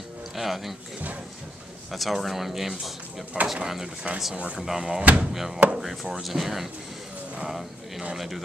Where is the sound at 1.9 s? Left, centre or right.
Centre.